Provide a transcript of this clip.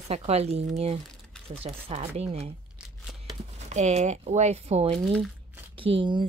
Sacolinha, vocês já sabem, né? É o iPhone 15.